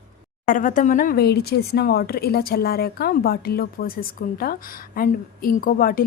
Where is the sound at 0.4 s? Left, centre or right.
Left.